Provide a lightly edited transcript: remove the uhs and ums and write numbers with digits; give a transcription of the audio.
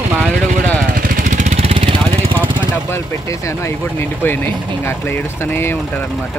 మా ఆవిడ కూడా, నేను ఆల్రెడీ పాప్కార్న్ డబ్బాలు పెట్టేశాను, అవి కూడా నిండిపోయినాయి. ఇంకా అట్లా ఏడుస్తూనే ఉంటారనమాట.